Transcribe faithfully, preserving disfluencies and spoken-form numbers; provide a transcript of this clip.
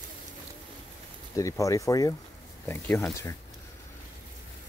Did he potty for you? Thank you, Hunter.